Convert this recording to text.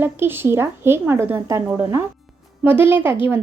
ಅವಲಕ್ಕಿ ಶೀರಾ ಹೇಗೆ ಮಾಡೋದು ಅಂತ ನೋಡೋಣ. ಮೊದಲನೇದಾಗಿ ಒಂದು